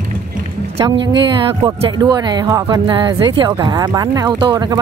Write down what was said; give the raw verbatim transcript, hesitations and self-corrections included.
Trong những cái cuộc chạy đua này họ còn giới thiệu cả bán ô tô đó các bạn.